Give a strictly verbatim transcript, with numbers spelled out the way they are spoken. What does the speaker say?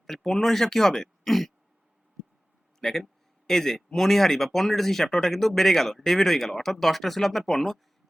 তাহলে পণ্যের হিসাব কি হবে? দেখেন, এই যে মণিহারি বা পণ্যের যে হিসাবটা, ওটা কিন্তু বেড়ে গেল, ডেবিট হয়ে গেল। অর্থাৎ দশটা ছিল আপনার পণ্য।